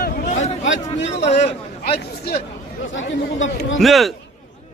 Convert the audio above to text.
Айтып не кыла, айтып сен. Сакен угулдап турган. Не?